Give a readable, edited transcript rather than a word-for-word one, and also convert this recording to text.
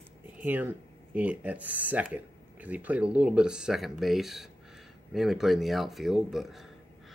Him at second, because he played a little bit of second base. Mainly played in the outfield, but.